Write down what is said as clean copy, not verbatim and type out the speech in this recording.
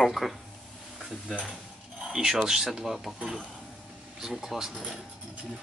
Громко. Кстати, да. Еще раз 62, походу. Звук классный.